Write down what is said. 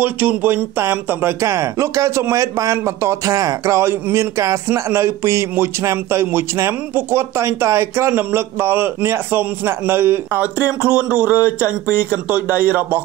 លជូនវិញតាមតម្រូវការ។ លោកកែវសុមេតបានបន្តថា ក្រោយមានការស្នាក់នៅពីមួយឆ្នាំទៅមួយឆ្នាំ ពួកគាត់តែងតែក្រើនរំលឹកដល់អ្នកសុំស្នាក់នៅឲ្យត្រៀមខ្លួនរុះរើចេញពីកន្ទុយដីរបស់